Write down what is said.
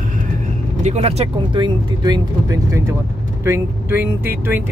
Hindi ko na check kung 2020 o 2021. 2020.